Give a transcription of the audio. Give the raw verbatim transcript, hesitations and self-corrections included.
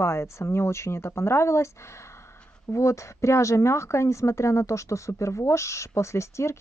Мне очень это понравилось. Вот, пряжа мягкая, несмотря на то, что супервош, после стирки.